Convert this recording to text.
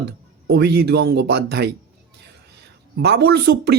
Abhijit Gangopadhyay. Babul Supriyo.